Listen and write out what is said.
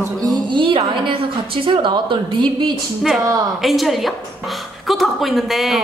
이 라인에서 같이 새로 나왔던 립이 진짜. 네, 엔젤리아? 그것도 갖고 있는데.